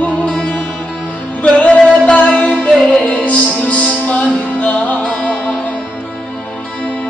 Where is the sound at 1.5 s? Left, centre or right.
Centre.